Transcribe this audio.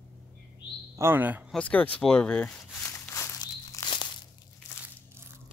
I don't know. Let's go explore over here.